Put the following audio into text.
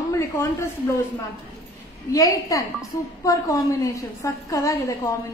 ಮಾಮೂಲಿ contrast blouse ma'am. 810, super combination, ಸಕ್ಕದಾಗಿದೆ combination.